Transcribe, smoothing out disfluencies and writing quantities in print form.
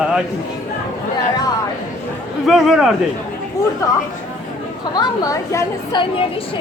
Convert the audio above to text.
I think. There are. Where are they? Burada. Tamam mı? Yani sen yerleşe.